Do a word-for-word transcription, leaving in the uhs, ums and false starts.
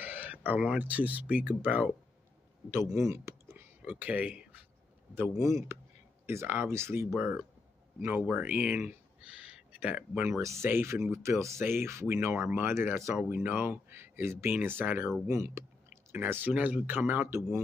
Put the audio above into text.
I want to speak about the womb, okay? The womb is obviously where, you know, we're in, that when we're safe and we feel safe, we know our mother, that's all we know, is being inside of her womb. And as soon as we come out the womb,